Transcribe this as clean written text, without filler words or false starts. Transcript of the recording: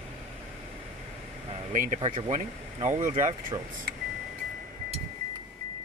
Lane departure warning, and all-wheel drive controls.